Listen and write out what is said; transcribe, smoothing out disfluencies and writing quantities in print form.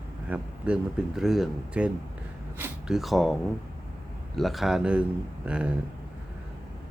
นะครับ เรื่องมันเป็นเรื่อง เช่น ซื้อของ ราคาหนึ่ง